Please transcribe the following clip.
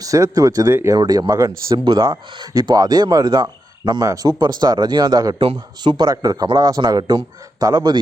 சேர்த்து வச்சது என்னுடைய மகன் சிம்பு தான். இப்போ அதே மாதிரி தான் நம்ம சூப்பர் ஸ்டார் ரஜினிகாந்த் ஆகட்டும், சூப்பர் ஆக்டர் கமலஹாசன் ஆகட்டும், தளபதி.